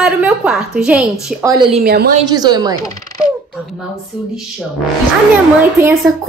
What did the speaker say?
Para o meu quarto, gente. Olha ali minha mãe, diz oi, mãe. Arrumar o seu lixão. A minha mãe tem essa